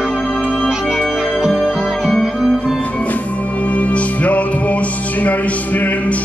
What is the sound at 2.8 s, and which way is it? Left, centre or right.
Music, left.